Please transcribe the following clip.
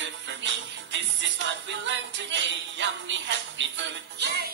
Good for me. This is what we learned today. Yummy happy food. Yay!